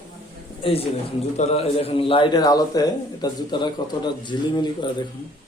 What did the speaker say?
এই যে দেখুন জুতাটা, এই দেখুন লাইটের আলোতে এটা জুতাটা কতটা ঝিলিমিলি করে দেখুন।